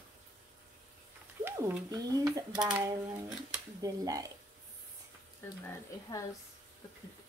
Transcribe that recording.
Ooh, these Violent Delights. And then it has the pink.